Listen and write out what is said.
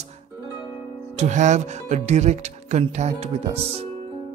to have a direct contact with us.